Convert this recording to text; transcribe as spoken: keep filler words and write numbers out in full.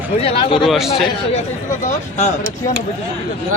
গরু আসছে।